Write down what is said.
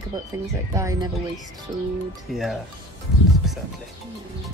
About things like that. I never waste food. Yeah, exactly.